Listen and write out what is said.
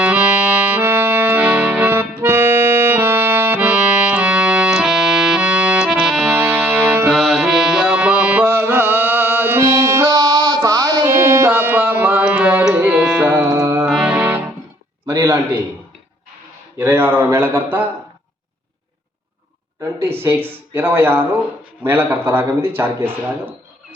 మరి ఇలాంటి 26వ మేళకర్త 26 26 మేళకర్త రాగం ఇది, చారుకేశి రాగం.